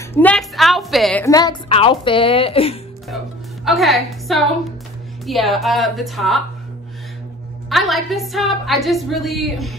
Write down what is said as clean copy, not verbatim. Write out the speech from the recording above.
Next outfit, next outfit. Okay, so yeah, the top. I like this top. I just really,